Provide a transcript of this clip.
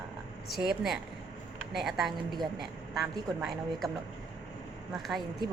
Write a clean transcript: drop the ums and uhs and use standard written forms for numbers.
เชฟเนี่ย ในอัตราเงินเดือนเนี่ยตามที่กฎหมายนอร์เวย์กำหนด นะคะอย่างที่